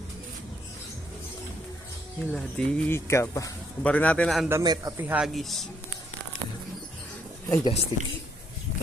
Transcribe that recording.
Hila, di ka pa. Hubarin natin ang damit at ihagis. Ay, gastig.